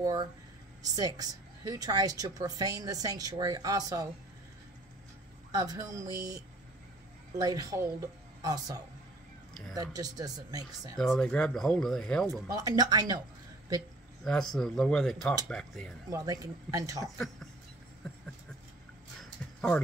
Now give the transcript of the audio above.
4:6. Who tries to profane the sanctuary also, of whom we laid hold also. Yeah. That just doesn't make sense. No, they grabbed a hold of it, they held them. Well, I know, but that's the way they talked back then. Well, they can untalk. Hard.